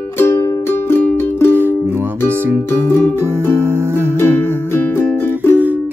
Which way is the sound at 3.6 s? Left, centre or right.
Right.